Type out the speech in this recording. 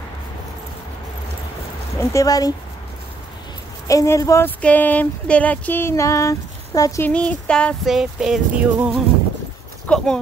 Vente, Bari. En el bosque de la China, la chinita se perdió. ¿Cómo?